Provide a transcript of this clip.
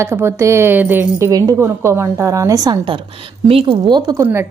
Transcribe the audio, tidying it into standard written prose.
లేకపోతే ఇదేంటి వెండి కొనుక్కోమంటారా అనేసి అంటారు. మీకు ఓపిక ఉన్నట్టు.